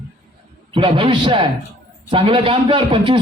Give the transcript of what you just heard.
तुला भविष्य आहे, चांगलं काम कर. 25.